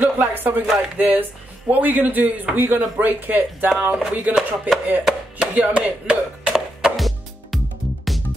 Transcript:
Look like something like this. What we're gonna do is we're gonna break it down. We're gonna chop it. Do you get what I mean? Look.